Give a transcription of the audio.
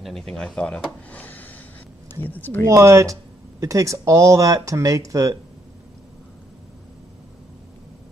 Anything I thought of. Yeah, that's pretty What? Reasonable. It takes all that to make the...